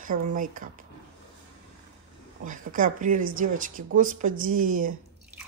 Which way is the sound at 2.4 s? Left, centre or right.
Right.